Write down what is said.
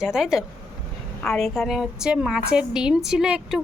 তাই তো? আর এখানে হচ্ছে মাছের ডিম ছিল একটু।